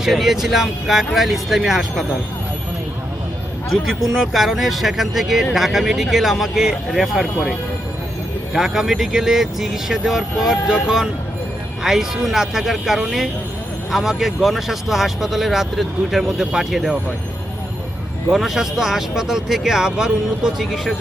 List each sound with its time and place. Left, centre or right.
0.0 s speech: centre
3.7 s speech: centre
8.5 s speech: centre
18.3 s speech: centre